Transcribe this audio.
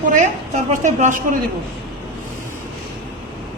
করে চারপাশটা ব্রাশ করে দিব।